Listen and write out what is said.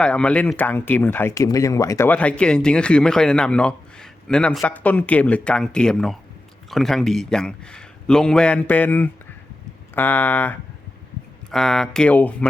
เอามาเล่นกลางเกมหรือท้ายเกมก็ยังไหว แต่ว่าท้ายเกมจริงๆก็คือไม่ค่อยแนะนำเนาะ แนะนำสักต้นเกมหรือกลางเกมเนาะค่อนข้างดีอย่าง ลงแวนเป็น เกลมัน